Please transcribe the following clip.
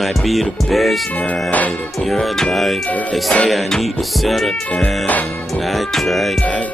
Might be the best night of your life. They say I need to settle down. I try.